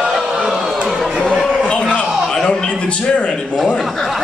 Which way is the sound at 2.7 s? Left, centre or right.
Left.